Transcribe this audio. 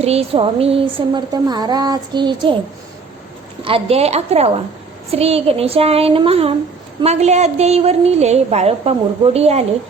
श्री स्वामी समर्थ महाराज की जय. अध्याय 11वा. श्री गणेशाय नमः. मागल्या अध्यायी वर्णिले बाळप्पा मुरगोडी आले.